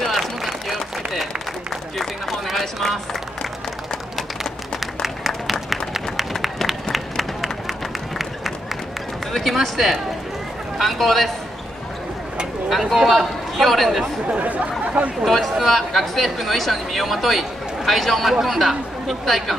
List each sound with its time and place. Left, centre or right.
0.0 s applause: centre
2.0 s run: centre
4.4 s applause: centre
6.1 s run: centre
9.3 s a sound: centre
10.8 s speech: centre
12.6 s a man's voice: centre
14.3 s speech: right
15.2 s speech: centre